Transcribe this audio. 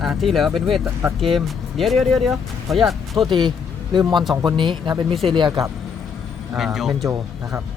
ที่เหลือเป็นเวทตัดเกม เดี๋ยวเดี๋ยวเดี๋ยวเดี๋ยวขออนุญาตโทษที ลืมมอนสองคนนี้นะเป็นมิเซเลียกับ เบนโจ เบนโจนะครับ